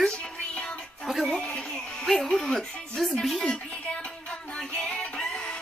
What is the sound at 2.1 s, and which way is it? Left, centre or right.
A woman's voice, centre.